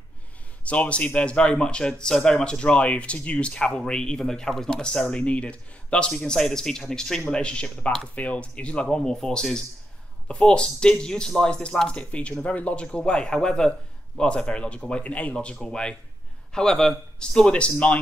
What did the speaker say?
So obviously there's very much a drive to use cavalry, even though cavalry is not necessarily needed. Thus we can say this feature had an extreme relationship with the battlefield. It was utilised by one more forces. The force did utilise this landscape feature in a very logical way. However, well, I say very logical way, in a logical way. However, still with this in mind,